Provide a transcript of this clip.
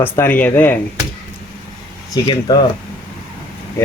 ప్రస్తుతానికి అయితే చికెన్తో.